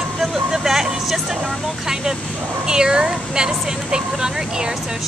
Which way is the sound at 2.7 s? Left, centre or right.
Right.